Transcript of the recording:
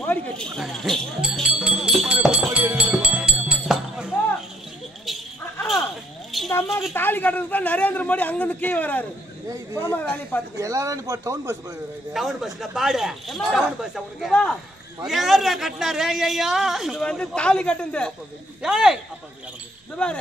மோடி கட்டி. இந்த அம்மாவுக்கு தாலி கட்டுறதுக்கு தான் நரேந்திர மோடி அங்கிருந்து கீழே வராரு. போமா வேலையை பார்த்து. எல்லாரும் இப்போ town bus. Town bus பாடு. டவுன் பஸ் உனக்கு யாரா கட்டினாரு? ஐயா இது வந்து தாலி கட்டுந்து. ஏய் இது பாரு.